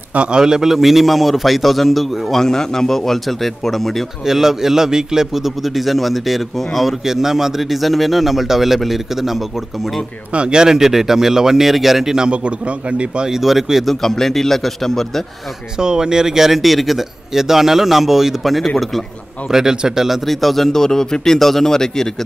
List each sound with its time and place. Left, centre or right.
0.1 s a man's voice: right
0.4 s a man's voice: centre
2.4 s speech: centre
4.3 s a man's voice: centre
10.3 s a man's voice: right
12.3 s a man's voice: right
13.3 s a man's voice: centre
13.8 s speech: centre
15.8 s a man's voice: centre
19.5 s a man's voice: centre
20.2 s speech: centre